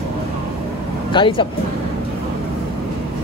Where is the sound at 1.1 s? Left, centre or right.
Centre.